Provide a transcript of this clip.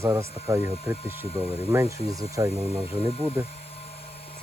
Зараз така його 3000 доларів. Меншої, звичайно, вона вже не буде.